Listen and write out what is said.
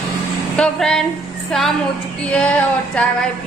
तो फ्रेंड शाम हो चुकी है और चाय वाय।